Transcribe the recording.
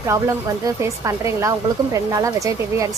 Problem வந்து face பண்ணுறீங்களா? உங்களுக்கும் 2 நாளாக விஜய் டிவி அண்ட்